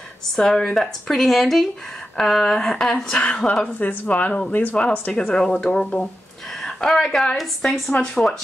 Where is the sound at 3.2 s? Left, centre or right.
Left.